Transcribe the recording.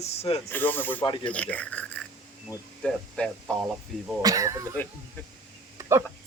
സുരോമ പോയി പാടി കേൾപ്പിക്കാം. മുറ്റത്തെ തുളസി പോലെ.